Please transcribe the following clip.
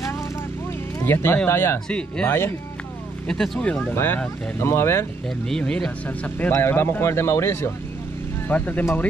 Y este ya está ya. Sí, vaya. Este es suyo, don David. Vaya, vamos a ver. Este es el mío, mire. La salsa Perry. Vaya, hoy vamos con el de Mauricio. Falta el de Mauricio.